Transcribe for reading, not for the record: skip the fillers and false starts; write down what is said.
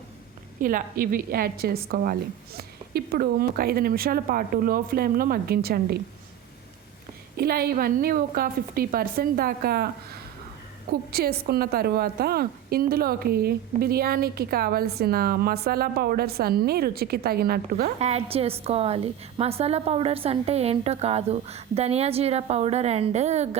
ఇలా ఇవి యాడ్ చేసుకోవాలి. ఇప్పుడు ఒక 5 నిమిషాల పాటు లో ఫ్లేమ్లో మగ్గించండి. ఇలా ఇవన్నీ ఒక 50% దాకా కుక్ చేసుకున్న తర్వాత ఇందులోకి బిర్యానీకి కావలసిన మసాలా పౌడర్స్ అన్నీ రుచికి తగినట్టుగా యాడ్ చేసుకోవాలి. మసాలా పౌడర్స్ అంటే ఏంటో కాదు, ధనియా జీరా పౌడర్ అండ్.